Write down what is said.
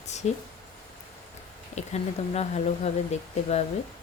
এখানে তোমরা ভালোভাবে দেখতে পাবে।